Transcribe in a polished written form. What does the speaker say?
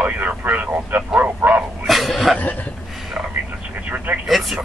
Either in prison or on death row, probably. I mean, it's ridiculous.